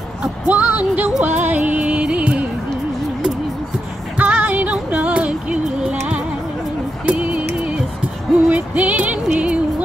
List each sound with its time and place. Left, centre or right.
0.5 s music: right
4.2 s music: right
7.1 s a sound: right
8.5 s music: right